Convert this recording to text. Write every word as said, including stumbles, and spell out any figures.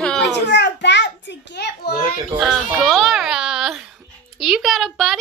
Which we're about to get one. Look, Agora. Agora, you've got a buddy.